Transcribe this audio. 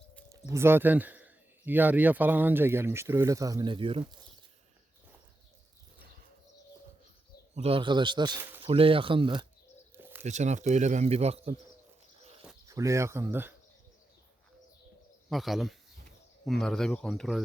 Bu zaten yarıya falan anca gelmiştir, öyle tahmin ediyorum. Bu da arkadaşlar full'e yakındı. Geçen hafta öyle ben bir baktım. Full'e yakındı. Bakalım. Bunları da bir kontrol.